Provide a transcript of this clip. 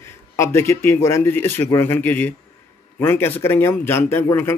अब देखिए 3 को रहने दीजिए, इसके गुणनखंड कीजिए। गुणन कैसे करेंगे हम जानते हैं, गुणनखंड।